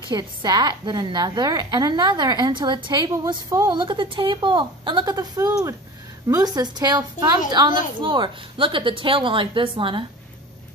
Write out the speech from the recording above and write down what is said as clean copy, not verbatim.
Kid sat, then another and another until the table was full. Look at the table and look at the food. Moose's tail thumped on the floor. Look at the tail went like this, Lana.